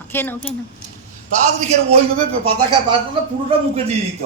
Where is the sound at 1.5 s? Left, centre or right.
Right.